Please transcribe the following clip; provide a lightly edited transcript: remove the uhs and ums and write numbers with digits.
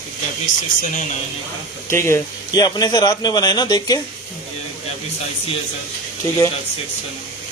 Cambridge section है 9 का। ठीक है, ये अपने से रात में बनाए ना देख के। ये कैब्रिज आईसी है सर। ठीक है। सेक्शन।